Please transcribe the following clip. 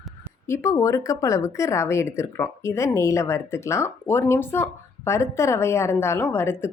இப்போ 1 கப் அளவுக்கு ரவை எடுத்துருக்குறோம். இதை நெய்யில் வறுத்துக்கலாம். ஒரு நிமிஷம் வறுத்த ரவையாக இருந்தாலும் வறுத்து.